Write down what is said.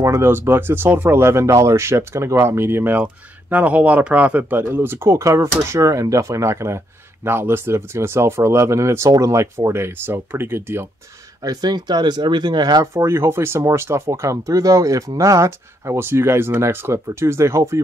One of those books. It sold for $11 shipped. It's going to go out media mail. Not a whole lot of profit, but it was a cool cover for sure, and definitely not going to not list it if it's going to sell for 11, and it sold in like 4 days, so pretty good deal. I think that is everything I have for you. Hopefully some more stuff will come through, though. If not, I will see you guys in the next clip for Tuesday. Hopefully